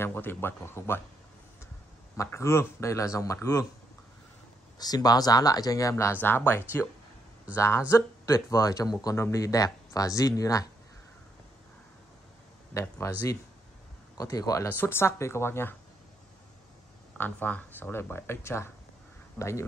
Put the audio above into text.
Em có thể bật hoặc không bật. Mặt gương, đây là dòng mặt gương. Xin báo giá lại cho anh em là giá 7 triệu. Giá rất tuyệt vời cho một con âm ly đẹp và zin như này. Đẹp và zin, có thể gọi là xuất sắc đấy các bác nha. Alpha 607 Extra. Đánh những.